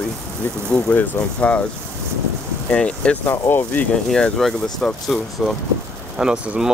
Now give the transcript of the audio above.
You can Google his page. And it's not all vegan. He has regular stuff too. So I know since